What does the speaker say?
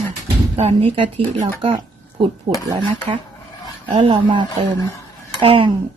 ตอนนี้กะทิเราก็ผุดๆแล้วนะคะ แล้วเรามาเติมแป้ง